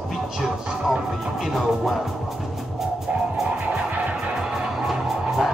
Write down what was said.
Features of the inner web.